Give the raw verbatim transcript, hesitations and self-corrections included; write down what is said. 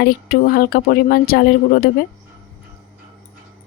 আর একটু হালকা পরিমাণ চালের গুঁড়ো দেবে।